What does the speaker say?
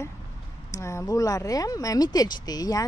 Bularni ham метельчатый, ya'ni.